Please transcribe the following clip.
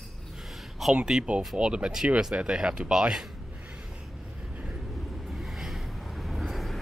Home Depot for all the materials that they have to buy.